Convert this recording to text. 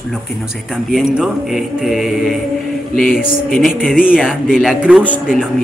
Los que nos están viendo, en este día de la Cruz de los